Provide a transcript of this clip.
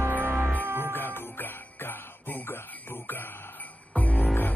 Booga booga ga booga booga.